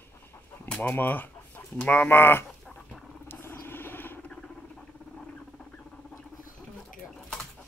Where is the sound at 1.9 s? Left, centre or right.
Left.